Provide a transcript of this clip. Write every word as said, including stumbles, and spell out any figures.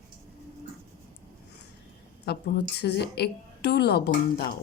তারপর হচ্ছে যে একটু লবণ দাও।